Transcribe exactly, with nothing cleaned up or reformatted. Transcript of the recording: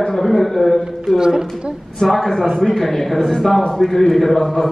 Na primjer, e, e, caka za slikanje, kada se stalno slika ili kada vas, vas.